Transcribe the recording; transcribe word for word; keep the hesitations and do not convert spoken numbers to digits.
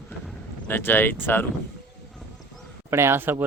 ન જાય જ સારું. આપણે આશાપુરા.